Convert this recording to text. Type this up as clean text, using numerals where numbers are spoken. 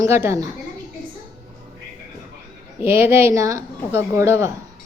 సంఘటన, ఏదైనా ఒక గొడవ.